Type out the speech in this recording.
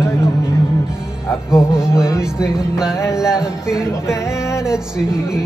I've always lived my life in fantasy.